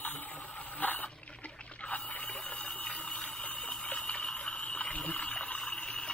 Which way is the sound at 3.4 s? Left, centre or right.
Left.